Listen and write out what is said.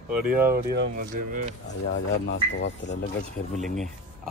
बढ़िया बढ़िया, मजे में। आजा आजा, नाश्ता वास्ता ले लेंगे, फिर मिलेंगे।